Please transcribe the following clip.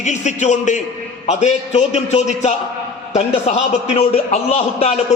ചികിത്സിച്ചുകൊണ്ട് അതേ ചോദ്യം ചോദിച്ച തന്റെ സഹാബത്തിനോട് അല്ലാഹു തആല.